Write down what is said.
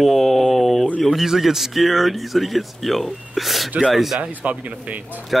Whoa, yo, he's going to get scared. He's going to get, yo. Just Guys, from that, he's probably going to faint.